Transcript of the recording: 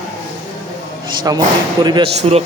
সামুদ্রিক পরিবেশ সুরক্ষা।